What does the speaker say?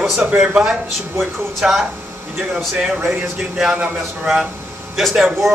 What's up, everybody? It's your boy Cool Ty. You dig what I'm saying? Radiance getting down, not messing around. This that world.